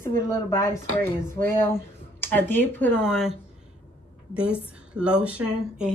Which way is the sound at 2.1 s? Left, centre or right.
Centre.